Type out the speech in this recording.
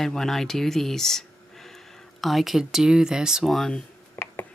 When I do these, I could do this one.